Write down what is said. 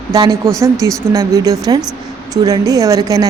దానికోసం తీసుకున్న video friends. చూడండి, ఎవరికైనా.